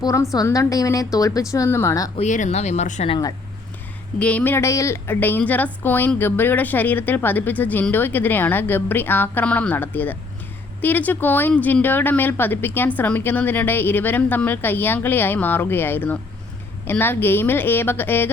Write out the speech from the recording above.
മനഃപൂർവ്വം സ്വന്തം ടീമിനെ തോൽപ്പിച്ചുവെന്നുമാണ് ഉയരുന്ന വിമർശനങ്ങൾ. ഗെയിമിനിടയിൽ ഡെയ്ഞ്ചറസ് കോയിൻ ഗബ്രിയുടെ ശരീരത്തിൽ പതിപ്പിച്ച ജിന്റോയ്ക്കെതിരെയാണ് ഗബ്രി ആക്രമണം നടത്തിയത്. തിരിച്ച് കോയിൻ ജിന്റോയുടെ മേൽ പതിപ്പിക്കാൻ ശ്രമിക്കുന്നതിനിടെ ഇരുവരും തമ്മിൽ കയ്യാങ്കളിയായി മാറുകയായിരുന്നു. എന്നാൽ ഗെയിമിൽ.